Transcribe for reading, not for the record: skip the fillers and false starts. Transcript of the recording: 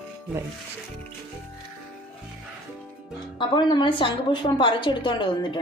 By. അപ്പോൾ നമ്മൾ ശംഖുപുഷ്പം പറിച്ചെടുത്തോണ്ട് വന്നിട്ടുണ്ട്.